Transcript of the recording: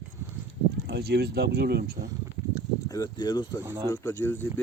Ay ceviz daha güzel oluyormuş ha. Evet değerli dostlar, Yüksel Usta cevizli.